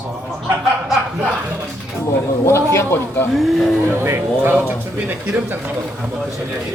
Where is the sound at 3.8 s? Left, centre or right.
Right.